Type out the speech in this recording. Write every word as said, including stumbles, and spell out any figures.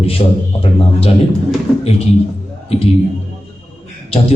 পরিষদ, আপনার নাম জানেন, এটি একটি জাতীয়।